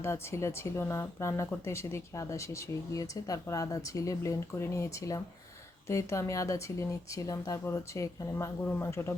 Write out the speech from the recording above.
আদা ছিলা ছিল না, রান্না করতে এসে দেখি আদা শেষ হয়ে গিয়েছে। তারপর আদা ছিলে ব্লেন্ড করে নিয়েছিলাম। তো এই তো আমি আদা ছিলে নিচ্ছিলাম। তারপর হচ্ছে এখানে গরুর মাংসটা।